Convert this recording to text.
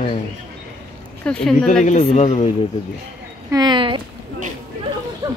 খুব সুন্দর লাগছে। হ্যাঁ।